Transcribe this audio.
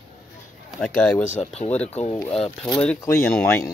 That guy was a politically enlightened.